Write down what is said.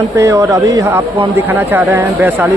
पे। और अभी आपको हम दिखाना चाह रहे हैं वैशाली।